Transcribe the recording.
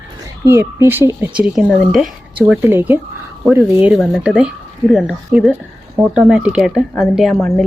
ഈ എപ്പീഷി വെച്ചിരിക്കുന്നതിന്റെ ചുവട്ടിലേക്ക് ഒരു വേര് വന്നിട്ട് ദേ ഇത് കണ്ടോ, ഇത് ഓട്ടോമാറ്റിക്കായിട്ട് അതിന്റെ ആ മണ്ണിൽ.